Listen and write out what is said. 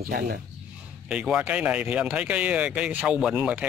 Xanh nè. Thì qua cái này thì anh thấy cái sâu bệnh mà theo.